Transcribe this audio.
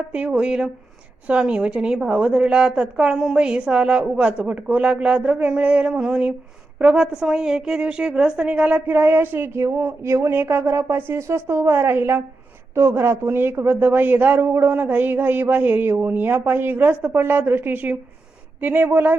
प्राप्ती होईल. स्वामी वचनी भाव धरिला, तत्काळ मुंबईस आला. उगाच भटकू लागला द्रव्य मिळेल म्हणून. प्रभात समयी एके दिवशी ग्रस्त निघाला फिरायाशी, घेऊन येऊन एका घरापाशी स्वस्थ उभा राहिला. तो घरातून एक वृद्धबाई दार उघडून घाई घाई बाहेर येऊन या पाही ग्रस्त पडला दृष्टीशी. तिने बोला.